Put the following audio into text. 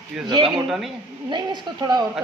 ये ज़्यादा मोटा नहीं है? नहीं, मैं इसको थोड़ा और।